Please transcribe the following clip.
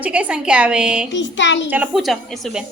પછી કઈ સંખ્યા આવે? 45. ચલો, પૂછો યશુબેન.